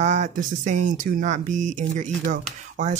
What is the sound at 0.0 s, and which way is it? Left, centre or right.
Speech, right.